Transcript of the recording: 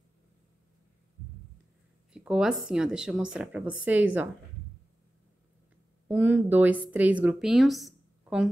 Ficou assim, ó, deixa eu mostrar pra vocês, ó. 1, 2, 3 grupinhos com